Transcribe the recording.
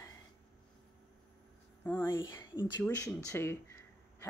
My intuition to